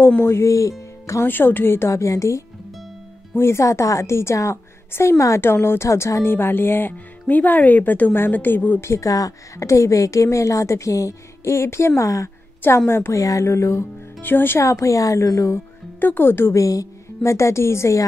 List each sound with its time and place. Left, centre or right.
0.0 s speech: left
1.2 s a woman's voice: left
6.3 s speech: left
8.8 s a woman's voice: left
12.6 s a woman's voice: left
14.2 s speech: left
14.6 s a woman's voice: left
16.0 s a woman's voice: left
16.6 s speech: left